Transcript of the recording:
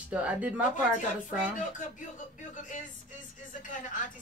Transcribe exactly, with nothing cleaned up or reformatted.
I did my part of the song. Though, 'cause Bugle, Bugle is, is, is the kind of artist.